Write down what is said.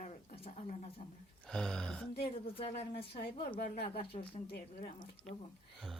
Alan adamlar. He. Kızım derdi, buzağlarına sahip ol, vallahi kaçırsın derdi rahmetli babam.